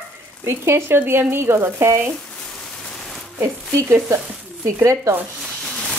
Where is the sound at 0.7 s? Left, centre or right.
Right.